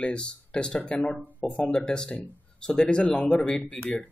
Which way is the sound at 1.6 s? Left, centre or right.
Centre.